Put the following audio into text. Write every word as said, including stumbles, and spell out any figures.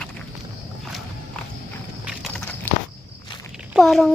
Parang